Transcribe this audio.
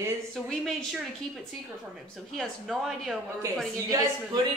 So we made sure to keep it secret from him, so he has no idea what we're putting into his smoothie.